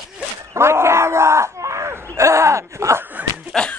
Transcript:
My camera!